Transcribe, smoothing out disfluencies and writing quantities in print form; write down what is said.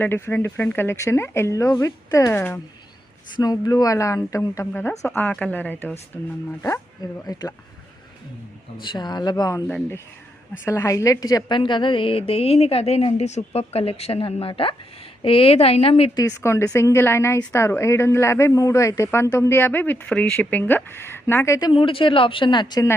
Different different collection, yellow with snow blue అలా అంటూ ఉంటాం కదా, సో ఆ కలర్ అయితే వస్తుందన్నమాట. ఇదిగో ఇట్లా చాలా బాగుందండి. అసలు హైలైట్ చెప్పాను కదా, దేనికి అదేనండి, సూపర్ కలెక్షన్ అనమాట. ఏదైనా మీరు తీసుకోండి, సింగిల్ అయినా ఇస్తారు. 750, మూడు అయితే 1950 with free shipping. నాకైతే మూడు చీరల ఆప్షన్ నచ్చిందండి.